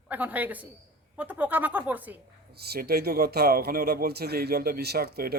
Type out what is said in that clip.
এখন হয়ে গেছে, কত পোকামাকড় পড়ছে। সেটাই তো কথা, ওখানে ওরা বলছে যে এই জলটা বিষাক্ত, এটা।